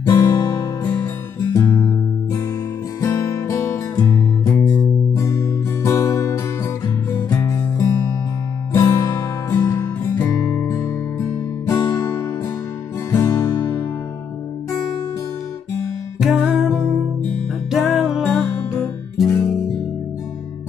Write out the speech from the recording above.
Kamu adalah bukti.